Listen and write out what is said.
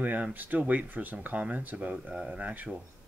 Anyway, I'm still waiting for some comments about an actual